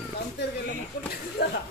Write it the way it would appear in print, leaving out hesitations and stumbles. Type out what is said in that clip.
Counter kay lamok.